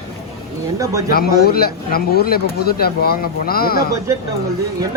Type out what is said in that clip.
நீங்க என்ன பட்ஜெட்? நம்ம ஊரில் இப்போ புது டேப் வாங்க போனால் என்ன பட்ஜெட் உங்களுக்கு? என்ன?